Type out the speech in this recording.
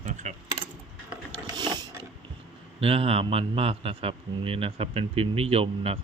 นะครับ เนื้อหามันมากนะครับตรงนี้นะครับเป็นพิมพ์นิยมนะ